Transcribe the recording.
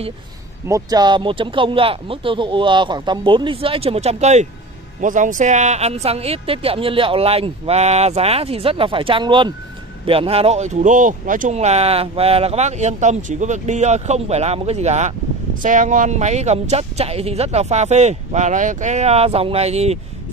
1.0 ạ, mức tiêu thụ khoảng tầm 4,5 lít trên 100 cây. Một dòng xe ăn xăng ít, tiết kiệm nhiên liệu lành và giá thì rất là phải chăng luôn. Biển Hà Nội thủ đô, nói chung là về là các bác yên tâm, chỉ có việc đi thôi, không phải làm một cái gì cả. Xe ngon, máy gầm chất, chạy thì rất là pha phê. Và cái dòng này thì